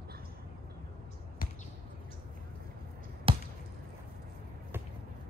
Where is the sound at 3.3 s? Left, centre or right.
Centre.